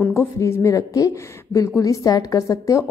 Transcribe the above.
उनको फ्रीज में रख के बिल्कुल ही सेट कर सकते हो।